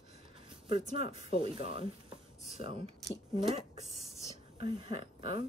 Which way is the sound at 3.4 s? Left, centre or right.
Right.